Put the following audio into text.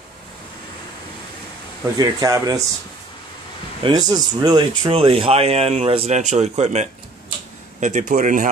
Look at your cabinets. And this is really, truly high-end residential equipment that they put in